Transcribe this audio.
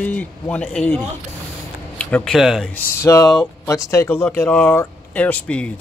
180. Okay, so let's take a look at our airspeed.